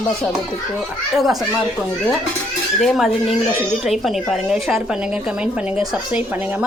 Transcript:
சாதத்துக்கு அட்டகாசமாக இருக்கும் இது. இதே மாதிரி நீங்களும் செஞ்சு ட்ரை பண்ணி பாருங்கள். ஷேர் பண்ணுங்கள், கமெண்ட் பண்ணுங்கள், சப்ஸ்கிரைப் பண்ணுங்கள்.